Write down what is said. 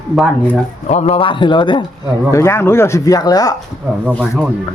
บ้านนี่นะ อ้อมรอบบ้านนี่แล้วเนี่ย เออ เดี๋ยวย่างหนูจะสิเปียกแล้ว เออ รอบบ้านเฮานี่